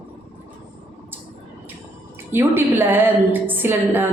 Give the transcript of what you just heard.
யூடியூப்பில் சில.